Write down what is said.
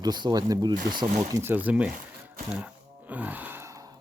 Доставати не будуть до самого кінця зими.